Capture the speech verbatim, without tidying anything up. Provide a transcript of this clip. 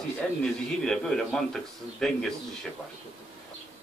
En nezihi bile böyle mantıksız, dengesiz iş yapar.